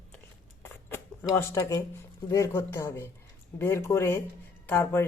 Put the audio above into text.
রসটাকে বের করতে হবে। বের করে তারপরে।